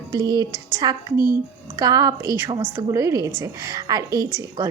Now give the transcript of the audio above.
Plate, ছাঁকনি, cup এই সমস্তগুলোই রয়েছে। আর এই যে।